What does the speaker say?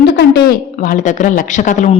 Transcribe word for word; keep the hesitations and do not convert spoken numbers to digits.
ఎందుకంటే వాళ్ళ దగ్గర లక్ష కథలు.